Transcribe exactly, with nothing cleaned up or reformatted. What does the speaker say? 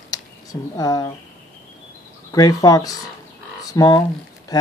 Some uh, Gray Fox small.